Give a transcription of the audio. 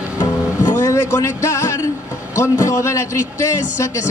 Puede conectar con toda la tristeza que se